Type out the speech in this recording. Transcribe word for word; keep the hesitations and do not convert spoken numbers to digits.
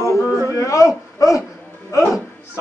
Over, yeah. Oh, oh, oh.